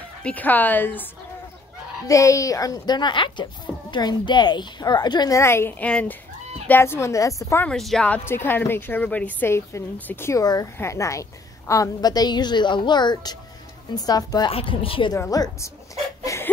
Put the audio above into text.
because they're not active during the day or during the night, and that's the farmer's job to kind of make sure everybody's safe and secure at night. But they usually alert and stuff, but I couldn't hear their alerts.